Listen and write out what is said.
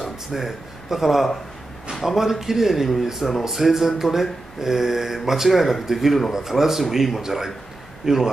ゃうんですね。だからあまり綺麗に整然とね、間違いなくできるのが必ずしもいいもんじゃないというのが。